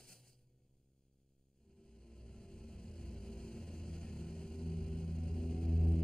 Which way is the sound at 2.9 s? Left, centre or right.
Left.